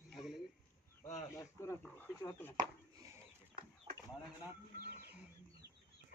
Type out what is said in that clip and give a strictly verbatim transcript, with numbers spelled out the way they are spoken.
आगे लगे। बस। बस पूरा पीछे हाथ। मानेंगे ना।